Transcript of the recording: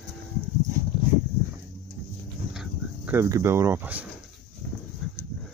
Kaipgi be Europos.